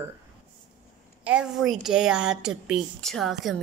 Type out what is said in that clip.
Every day I had to beat Takumi.